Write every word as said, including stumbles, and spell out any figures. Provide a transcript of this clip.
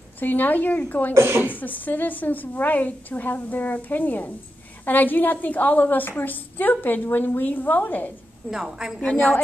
So now you're going against the citizens' right to have their opinion. And I do not think all of us were stupid when we voted. You No, I'm, I'm know, not.